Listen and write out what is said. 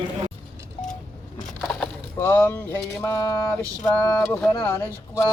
ఓం హ్యైమా విశ్వా భువనాని.